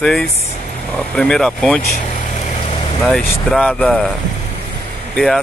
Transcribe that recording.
Vocês, a primeira ponte na estrada BA.